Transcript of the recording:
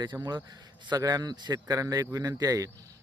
त्याच्यामुळं सगळ्या शेतकऱ्यांना एक विनंती आहे.